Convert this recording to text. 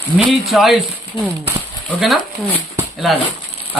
మీ choice, ఓకేనా? ఇలాగా.